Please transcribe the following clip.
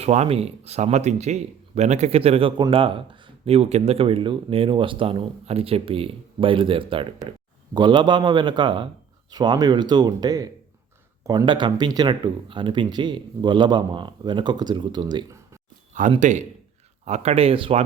స్వామి సమ్మతించి వెనకకి తిరగకుండా నీవు కిందకి వెళ్ళు, నేను వస్తాను అని చెప్పి బయలుదేరుతాడు. గొల్లభామ వెనుక స్వామి వెళుతూ ఉంటే కొండ కంపించినట్టు అనిపించి గొల్లభామ వెనుకకు తిరుగుతుంది. అంతే, అక్కడే స్వామి.